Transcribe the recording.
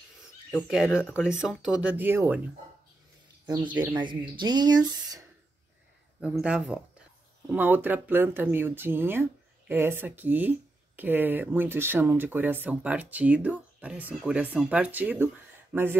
Eu quero a coleção toda de Aeonium. Vamos ver mais miudinhas. Vamos dar a volta. Uma outra planta miudinha é essa aqui, que muitos chamam de coração partido. Parece um coração partido, mas